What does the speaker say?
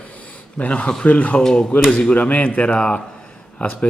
Beh no, quello sicuramente era.